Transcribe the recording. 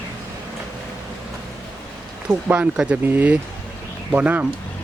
ทุกบ้านก็จะมีบ่อน้ำ